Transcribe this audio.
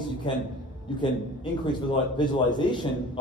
You can increase visualization.